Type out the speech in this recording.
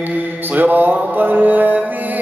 صراط الذين.